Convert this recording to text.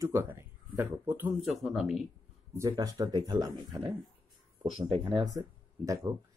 আকারে। দেখো, প্রথম যখন আমি যে কাজটা দেখালাম, এখানে প্রশ্নটা এখানে আছে, দেখো।